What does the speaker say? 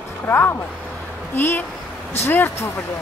В храмы и жертвовали.